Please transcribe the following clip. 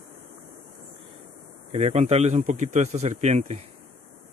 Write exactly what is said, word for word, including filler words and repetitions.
Quería contarles un poquito de esta serpiente.